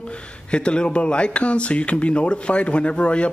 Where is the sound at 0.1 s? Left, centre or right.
Left.